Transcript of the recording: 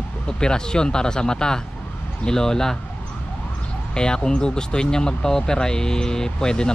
Operasyon para sa mata ni Lola. Kaya kung gugustuhin niyang magpa-opera, eh, pwede.